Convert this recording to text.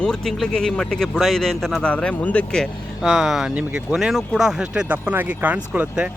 3 ತಿಂಗಳಿಗೆ ಈ ಮಟ್ಟಿಗೆ ಬುಡ ಇದೆ ಅಂತ ಅನ್ನೋದಾದರೆ ಮುಂದಕ್ಕೆ ನಿಮಗೆ ಗೊನೆನೂ ಕೂಡ ಅಷ್ಟೇ ದಪ್ಪನಾಗಿ ಕಾಣಿಸ್ಕೊಳ್ಳುತ್ತೆ.